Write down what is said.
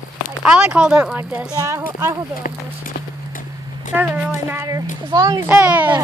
I like holding it like this. Yeah, I hold it like this. Doesn't really matter. As long as you get the